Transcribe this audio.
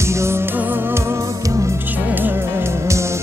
Իրա կյանք չէ։